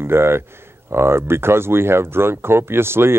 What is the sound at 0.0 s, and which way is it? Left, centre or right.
Speech, right.